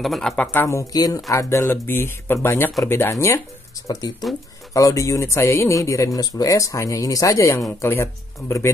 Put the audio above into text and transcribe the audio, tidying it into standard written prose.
Teman-teman, apakah mungkin ada lebih banyak perbedaannya seperti itu? Kalau di unit saya ini di Redmi Note 10S hanya ini saja yang terlihat berbeda.